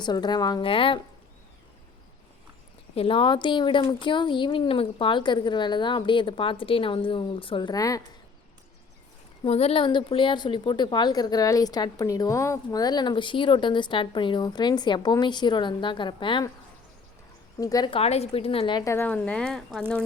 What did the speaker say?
சொல்கிறேன் வாங்க. எல்லாத்தையும் விட முக்கியம் ஈவினிங் நமக்கு பால் கறக்கிற வேலை தான். அப்படியே அதை பார்த்துட்டே நான் வந்து உங்களுக்கு சொல்கிறேன். முதல்ல வந்து புளியார் சொல்லி போட்டு பால் கறக்கிற வேலையை ஸ்டார்ட் பண்ணிவிடுவோம். முதல்ல நம்ம ஷீரோட்டை வந்து ஸ்டார்ட் பண்ணிவிடுவோம் ஃப்ரெண்ட்ஸ். எப்போவுமே ஷீரோட வந்து தான் கறப்பேன். இன்றைக்கி வேறு காலேஜ் போயிட்டு நான் லேட்டாக தான் வந்தேன். வந்தோடனே.